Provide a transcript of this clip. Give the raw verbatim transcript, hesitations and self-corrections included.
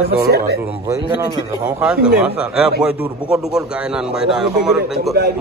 Loolu waa Doudou Mbaye nga naan dafa am xaalis de, macha Allah. Eh booy Doudou bu ko dugal, gars yi naan Mbaye daa xam nga rek dañ ko.